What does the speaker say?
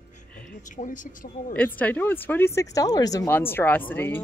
And it's $26. I know it's $26 a monstrosity.